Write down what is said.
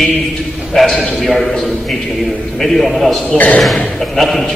Passage of the articles of impeachment either in committee or on the House floor, but nothing.